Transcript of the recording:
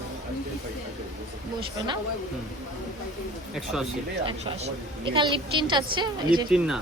বসবে না। 180। 180। এখানে লিপ টিন্ট আছে, এই যে। লিপটিন না।